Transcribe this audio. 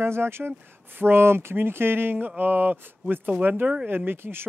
Transaction, from communicating with the lender and making sure.